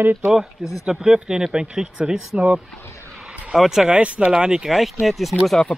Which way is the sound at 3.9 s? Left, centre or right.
Centre.